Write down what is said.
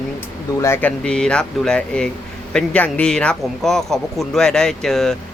ดูแลกันดีนะครับ ดูแลเองเป็นอย่างดีนะครับ ผมก็ขอบพระคุณด้วยได้เจอ